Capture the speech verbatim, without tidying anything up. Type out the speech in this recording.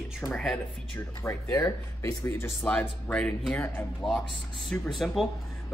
Trimmer head featured right there. Basically, it just slides right in here and locks. Super simple.